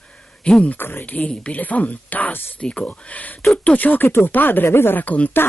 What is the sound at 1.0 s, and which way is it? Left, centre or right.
Speech, left.